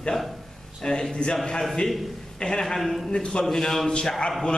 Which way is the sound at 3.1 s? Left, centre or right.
Left.